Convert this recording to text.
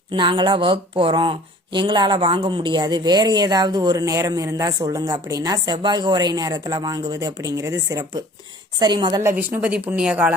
நாங்களாம் ஒர்க் போகிறோம், எங்களால் வாங்க முடியாது, வேறு ஏதாவது ஒரு நேரம் இருந்தால் சொல்லுங்க அப்படின்னா செவ்வாய் கோரை நேரத்தில் வாங்குவது அப்படிங்கிறது சிறப்பு. சரி, முதல்ல விஷ்ணுபதி புண்ணிய காலம்.